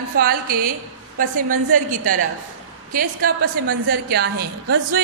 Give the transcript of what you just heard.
अनफाल के पस मंज़र की तरफ कि इसका पस मंज़र क्या है। ग़ज़वा।